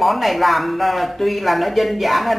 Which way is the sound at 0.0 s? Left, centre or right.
Centre.